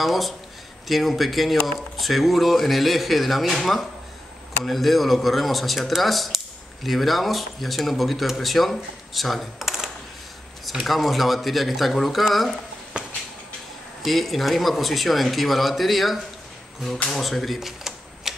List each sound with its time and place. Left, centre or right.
0.0 s a man's voice: centre
12.9 s a sound: right
14.0 s a man's voice: centre
17.2 s a man's voice: centre
17.6 s camera: centre